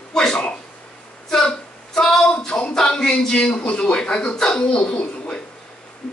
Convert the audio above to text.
为什么？这从张天金副主委，他是政务副主委。